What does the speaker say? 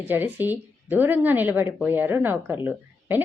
జడిసి దూరంగా నిలబడిపోయారు నౌకర్లు.